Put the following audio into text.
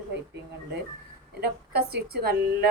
Piping ഉണ്ട്. ഇതിന്റെയൊക്കെ stitch നല്ല.